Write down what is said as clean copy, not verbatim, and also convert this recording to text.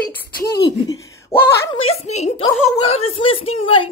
16. Well, I'm listening. The whole world is listening right